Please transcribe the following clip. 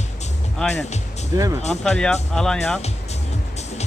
Aynen. Değil mi? Antalya, Alanya.